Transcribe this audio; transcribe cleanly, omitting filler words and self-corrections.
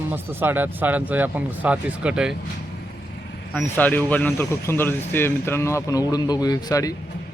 मस्त साड्या, साड्यांचा आपण 6-30 कट आहे आणि साडी उघडल्यानंतर खूप सुंदर दिसते मित्रांनो. आपण उघडून बघू एक साडी.